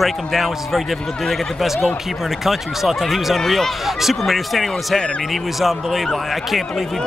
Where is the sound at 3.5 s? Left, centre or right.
Centre.